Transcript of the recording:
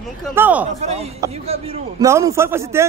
Não, ó. Peraí, e o Gabiru? Não, não foi com esse tênis.